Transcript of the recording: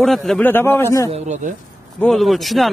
O'rnatadi. Bular добавочный Uradi. Bo'ldi, tushunarli.